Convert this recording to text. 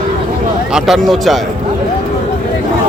58 চায়।